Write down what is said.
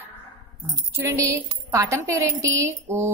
చూడండి, పాఠం పేరేంటి? ఓ.